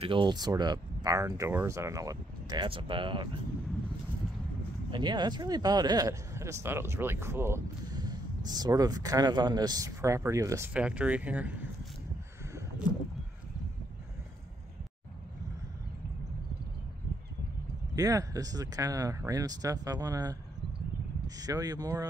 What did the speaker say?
Big old sort of barn doors. I don't know what that's about. And yeah, that's really about it. I just thought it was really cool. It's sort of kind of on this property of this factory here. Yeah, this is the kind of random stuff I want to show you more.